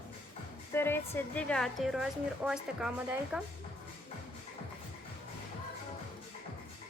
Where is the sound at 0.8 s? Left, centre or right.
Centre.